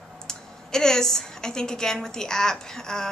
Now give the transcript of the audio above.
It is, I think, again with the app.